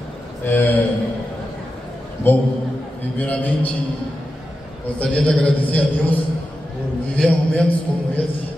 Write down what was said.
Bom, primeiramente, gostaria de agradecer a Deus por viver momentos como esse.